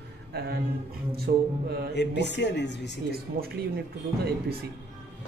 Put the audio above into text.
And so FVC and SVC. Yes, mostly you need to do the FVC.